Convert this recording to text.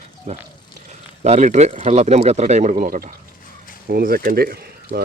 1/2 litre വെള്ളത്തിന് നമുക്ക് എത്ര ടൈം എടുക്കും നോക്കട്ടെ. 3 സെക്കൻഡ്.